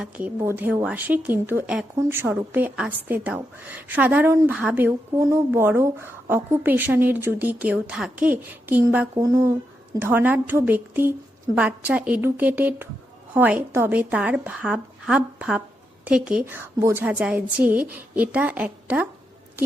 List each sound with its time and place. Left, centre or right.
0.0 s a woman's voice: centre